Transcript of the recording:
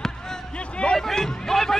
Hier steht!